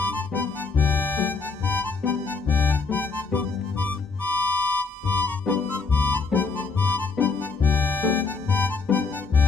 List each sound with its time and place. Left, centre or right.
0.0 s music: left